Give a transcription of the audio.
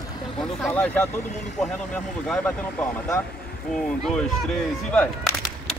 Quando eu falar já, todo mundo correndo no mesmo lugar e batendo palma, tá? 1, 2, 3 e vai!